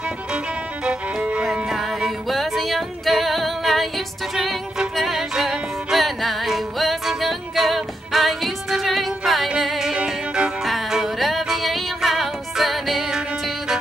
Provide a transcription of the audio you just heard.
When I was a young girl, I used to drink for pleasure. When I was a young girl, I used to drink fine ale. Out of the alehouse and into the